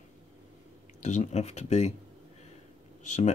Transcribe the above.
Doesn't have to be symmetrical.